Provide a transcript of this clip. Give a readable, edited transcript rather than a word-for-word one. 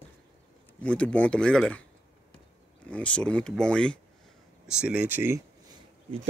Muito bom também, galera. É um soro muito bom aí. Excelente aí.